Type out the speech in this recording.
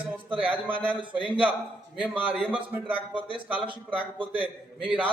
సంస్థల యాజమాన్యాలు స్వయంగా మేము మా రియంబర్స్మెంట్ రాకపోతే, స్కాలర్షిప్ రాకపోతే మేము ఈ